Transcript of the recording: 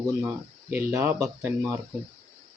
പോകുന്ന എല്ലാ ഭക്തന്മാർക്കും.